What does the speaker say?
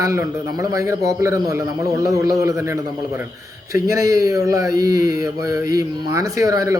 ചാനലുണ്ട്. നമ്മൾ ഭയങ്കര പോപ്പുലറൊന്നുമല്ല, നമ്മൾ ഉള്ളത് ഉള്ളതുപോലെ തന്നെയാണ് നമ്മൾ പറയുന്നത്. പക്ഷെ ഇങ്ങനെയുള്ള ഈ മാനസികപരമായിട്ടുള്ള.